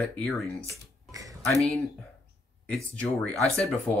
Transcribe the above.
But earrings, I mean, it's jewelry. I've said before,